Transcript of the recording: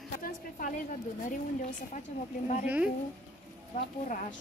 Stăm spre faleza Dunării, unde o să facem o plimbare cu vaporașul.